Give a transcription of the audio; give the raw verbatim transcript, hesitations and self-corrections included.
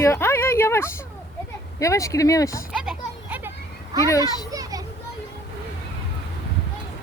Ay ay yavaş. Yavaş gülüm yavaş. Ebe, ebe. Hiroş.